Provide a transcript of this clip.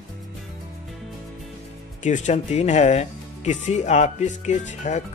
question 3 है, किसी office के 6